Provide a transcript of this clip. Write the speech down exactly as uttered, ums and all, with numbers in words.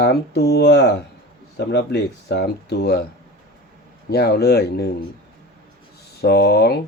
ามตัว สำหรับเลขสามตัวยาวเลยหนึ่ง สอง